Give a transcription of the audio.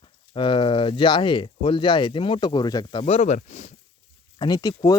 जे आहे होल जे आहे ते मोठं करू शकता, बरोबर. आणि ती.